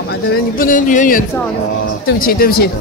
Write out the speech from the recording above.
嘛，对不对？你不能远远照的。对不起，对不起。